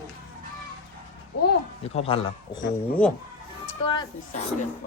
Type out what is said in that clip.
โอ้ นี่พ่อพันธุ์เหรอ โอ้โห ตัว ที่3 เดือนกว่า